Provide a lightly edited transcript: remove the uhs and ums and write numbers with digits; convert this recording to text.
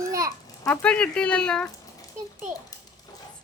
മൊത്തം കിട്ടിയില്ലല്ലോ. കിട്ടി.